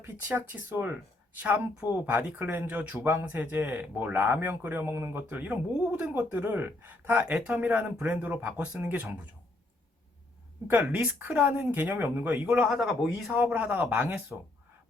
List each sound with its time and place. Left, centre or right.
0.0 s speech: right
10.7 s speech: centre
12.5 s speech: centre
13.3 s speech: right